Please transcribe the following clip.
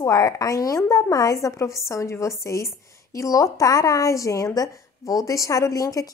Ainda mais na profissão de vocês e lotar a agenda. Vou deixar o link aqui.